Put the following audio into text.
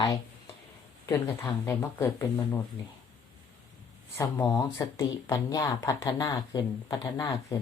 จนกระทั่งได้มาเกิดเป็นมนุษย์นี่ สมองสติปัญญาพัฒนาขึ้น พัฒนาขึ้น